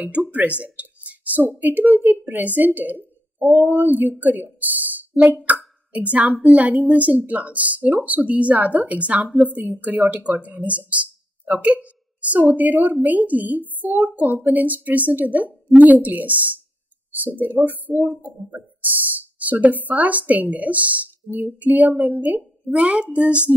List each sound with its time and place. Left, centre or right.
0.0 s a woman's voice: right
11.4 s a sound: right
12.5 s speech: right
18.5 s speech: right